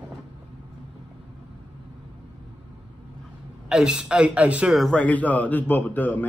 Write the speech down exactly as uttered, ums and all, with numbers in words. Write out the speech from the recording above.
Hey, hey, hey, Sheriff Ray, this uh, this Bubba Dub, man.